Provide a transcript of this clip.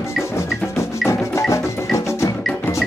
(no speech)